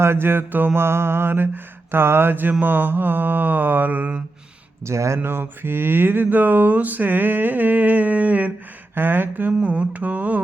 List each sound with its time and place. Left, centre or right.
0.0 s mantra: right
4.9 s mantra: right